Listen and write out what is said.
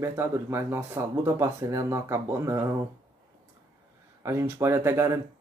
Libertadores, mas nossa luta, parceiro, não acabou não. A gente pode até garantir.